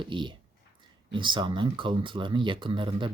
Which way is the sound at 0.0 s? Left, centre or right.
Centre.